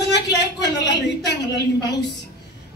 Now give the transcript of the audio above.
Ga kila o koya na lala ni taga, lala ni bausi.